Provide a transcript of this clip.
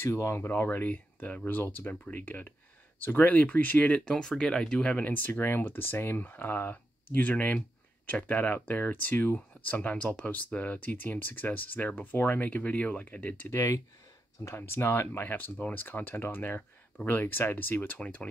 Too long, but already the results have been pretty good. So greatly appreciate it. Don't forget, I do have an Instagram with the same username. Check that out there too. Sometimes I'll post the TTM successes there before I make a video like I did today. Sometimes not. Might have some bonus content on there, but really excited to see what 2020.